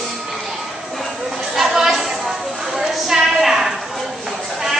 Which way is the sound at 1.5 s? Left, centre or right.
Centre.